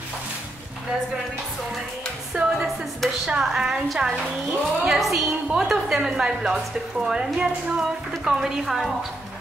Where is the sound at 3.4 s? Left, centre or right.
Centre.